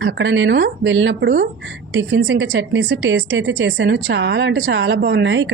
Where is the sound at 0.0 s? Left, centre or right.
Right.